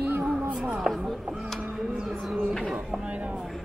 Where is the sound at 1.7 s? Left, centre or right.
Centre.